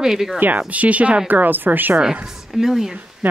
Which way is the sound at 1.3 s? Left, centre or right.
Right.